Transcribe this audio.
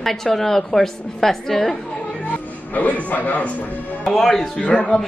My children are, of course, festive. I waited 5 hours for you. How are you, sweetheart?